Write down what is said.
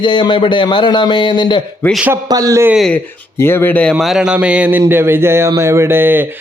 വിജയം എവിടെ? മരണമേ നിന്റെ വിഷപ്പല്ല് എവിടെ? മരണമേ നിന്റെ വിജയം എവിടെ?